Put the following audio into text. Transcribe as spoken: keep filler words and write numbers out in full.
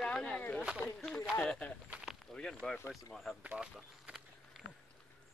Well, we're getting both. At least it might happen faster.